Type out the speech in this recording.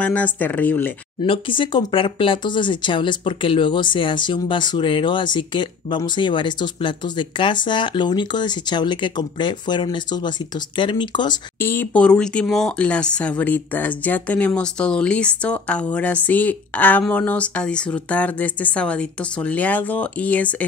Terrible. No quise comprar platos desechables porque luego se hace un basurero, así que vamos a llevar estos platos de casa. Lo único desechable que compré fueron estos vasitos térmicos y por último las sabritas. Ya tenemos todo listo, ahora sí, vámonos a disfrutar de este sabadito soleado y es el